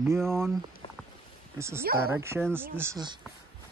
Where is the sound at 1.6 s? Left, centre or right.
Centre.